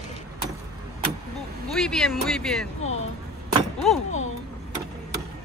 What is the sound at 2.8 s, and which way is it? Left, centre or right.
Vehicle, left.